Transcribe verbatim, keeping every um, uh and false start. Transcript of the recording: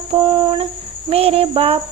पूर्ण मेरे बाप।